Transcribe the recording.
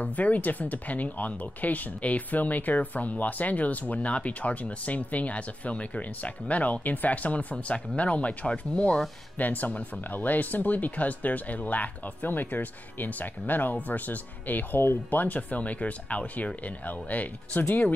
Very different depending on location. A filmmaker from Los Angeles would not be charging the same thing as a filmmaker in Sacramento. In fact, someone from Sacramento might charge more than someone from LA simply because there's a lack of filmmakers in Sacramento versus a whole bunch of filmmakers out here in LA. So do your